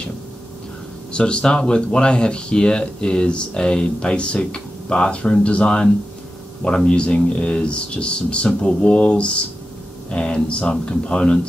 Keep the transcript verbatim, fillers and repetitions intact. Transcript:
So to start with, what I have here is a basic bathroom design. What I'm using is just some simple walls and some components.